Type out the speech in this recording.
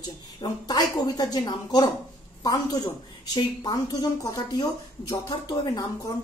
এবং তাই কবিতার যে নামকরণ পান্থজন, সেই পান্থজন কথাটিও যথার্থভাবে নামকরণ।